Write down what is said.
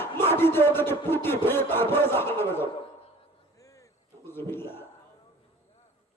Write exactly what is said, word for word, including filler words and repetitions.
মাটিতে ওদেরকে পুঁতে ফেলে তারপরে জাহান্নামে যাবো। নাউজুবিল্লাহ।